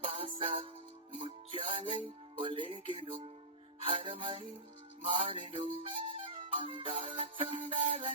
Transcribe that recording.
బాస ముత్యాలై ఒలిగెను, హరమై మారెను అందాల.